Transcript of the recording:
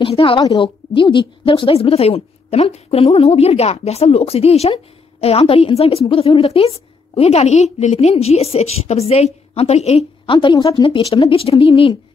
بين حتتين على بعض كده اهو، دي ودي، ده ال oxidized glutathione، تمام. كنا بنقول ان هو بيرجع بيحصل له oxidation عن طريق انزيم اسمه glutathione reductase، ويرجع لايه؟ للاثنين GSH. طب إزاي؟ عن طريق إيه؟ عن طريق مساعدة ال NADPH. طب ال NADPH ده كان بيجي منين؟